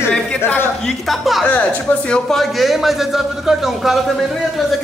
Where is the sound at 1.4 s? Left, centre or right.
Centre.